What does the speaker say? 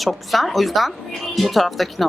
Çok güzel. O yüzden bu taraftakini.